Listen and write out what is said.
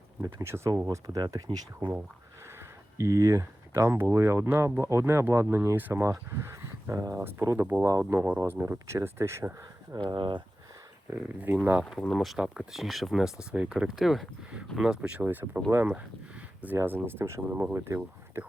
Не тимчасово, господи, а технічних умовах. І там були одне обладнання, і сама споруда була одного розміру. Через те, що війна повномасштабка, точніше, внесла свої корективи, у нас почалися проблеми, зв'язані з тим, що ми не могли тих.